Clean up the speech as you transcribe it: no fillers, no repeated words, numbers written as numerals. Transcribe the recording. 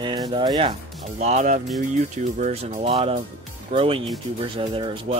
And yeah, a lot of new YouTubers and a lot of growing YouTubers are there as well.